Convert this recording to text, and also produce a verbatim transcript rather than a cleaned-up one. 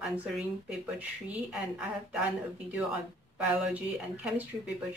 answering paper three, and I have done a video on biology and chemistry paper.